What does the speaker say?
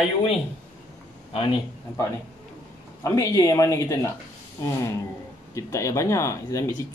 Melayu ni. Ha ni, nampak ni. Ambil je yang mana kita nak. Kita tak payah banyak, kita ambil sikit.